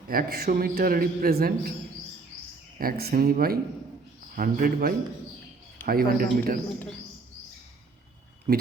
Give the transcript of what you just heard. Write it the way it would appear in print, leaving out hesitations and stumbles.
100 metre represent 1 semi by 100 by 500 meter.